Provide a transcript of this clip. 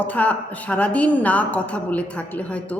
সারাদিন না কথা বলে থাকলে হয়তো।